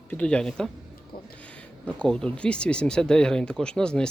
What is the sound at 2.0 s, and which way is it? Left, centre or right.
Speech, centre.